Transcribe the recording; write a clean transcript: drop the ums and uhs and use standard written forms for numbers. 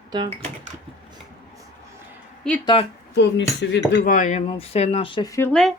Так. І так повністю відбиваємо все наше філе.